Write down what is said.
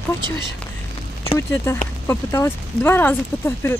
Хочешь? Чуть это попыталась, два раза.